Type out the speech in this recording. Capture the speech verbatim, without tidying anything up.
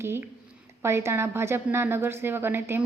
પાલીતાણા ભાજપના નગરસેવક અને તેમની.